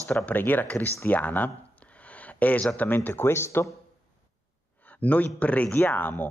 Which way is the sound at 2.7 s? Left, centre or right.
Left.